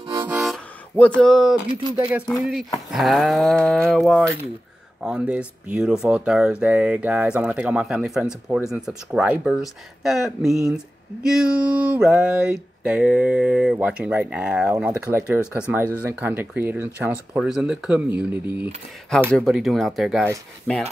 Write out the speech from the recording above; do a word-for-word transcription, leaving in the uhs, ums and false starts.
What's up, YouTube diecast community? How are you on this beautiful Thursday, guys? I wanna thank all my family, friends, supporters, and subscribers. That means you right there watching right now, and all the collectors, customizers, and content creators and channel supporters in the community. How's everybody doing out there, guys? Man,